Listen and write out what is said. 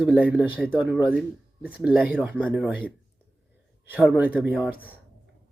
বিল্লাহি মিনাশ শাইতানির রাজিম, বিসমিল্লাহির রহমানির রহিম। সম্মানিত ভিউয়ার্স,